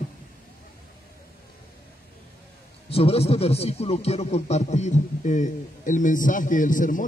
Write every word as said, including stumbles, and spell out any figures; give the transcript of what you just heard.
Sobre este versículo quiero compartir eh, el mensaje, el sermón.